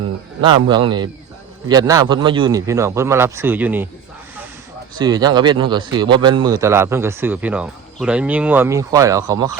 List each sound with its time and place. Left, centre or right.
0.4 s speech: centre
4.9 s speech: centre